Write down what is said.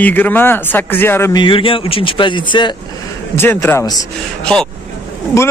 20, 8,5 ming yurgan, 3-pozitsiya Gentramiz. Xo'p, buni.